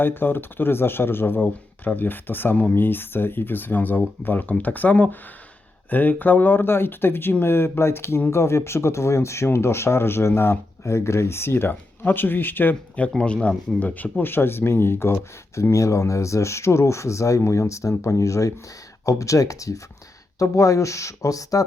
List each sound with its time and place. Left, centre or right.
0.0 s speech: left
13.1 s speech: centre; by 15.7 s left
15.7 s speech: left